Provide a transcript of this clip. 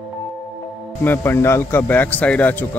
मैं पंडाल का back side आ चुका।